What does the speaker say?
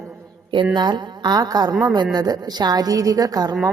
എന്നാൽ ആ കർമ്മമെന്നത് ശാരീരിക കർമ്മം.